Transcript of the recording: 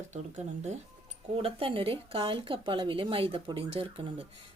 ചേർത്ത് കൊടുക്കുന്നുണ്ട്. കൂടെ തന്നെ ഒരു 1/4 കപ്പ് അളവിൽ മൈദപ്പൊടിയും ചേർക്കുന്നുണ്ട്.